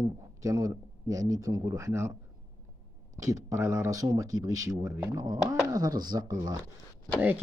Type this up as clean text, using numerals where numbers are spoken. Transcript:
كانوا يعني كنقولوا حنا كيدبر على راسو ما كيبغيش يورينا، رزاق الله.